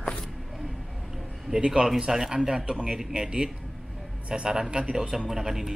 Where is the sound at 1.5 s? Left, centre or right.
Centre.